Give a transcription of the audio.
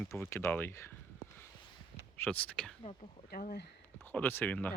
Повикидали їх. Що це таке? Да, походу, але Походу, це він, да.